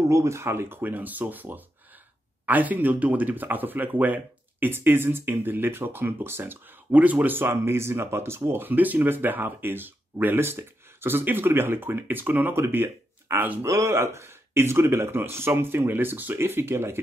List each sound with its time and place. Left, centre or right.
0.1 s speech: right
13.7 s speech: right